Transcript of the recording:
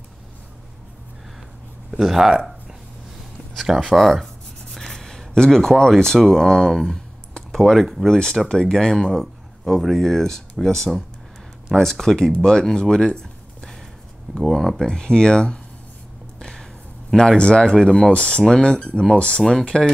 This is hot. It's kind of fire. It's good quality too. Poetic really stepped their game up over the years. We got some nice clicky buttons with it. Going up in here. Not exactly the most slim case.